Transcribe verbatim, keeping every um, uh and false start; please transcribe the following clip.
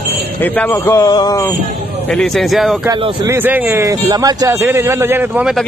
Estamos con el licenciado Carlos Licen. Eh, la marcha se viene llevando ya en este momento aquí.